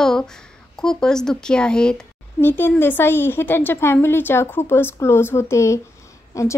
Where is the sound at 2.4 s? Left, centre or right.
Left.